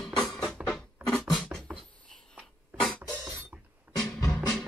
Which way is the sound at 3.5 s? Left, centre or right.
Right.